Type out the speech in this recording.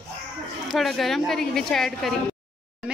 थोड़ा गरम करी बिच ऐड करी।